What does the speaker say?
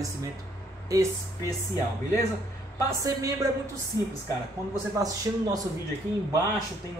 Agradecimento especial, beleza? Para ser membro é muito simples, cara. Quando você está assistindo o nosso vídeo aqui embaixo tem